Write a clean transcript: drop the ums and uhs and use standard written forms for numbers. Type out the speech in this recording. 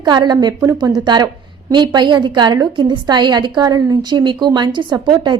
అధికారుల మెప్పును పొందుతారు. మీ పై అధికారులు, కింది స్థాయి అధికారుల నుంచి మీకు మంచి సపోర్ట్.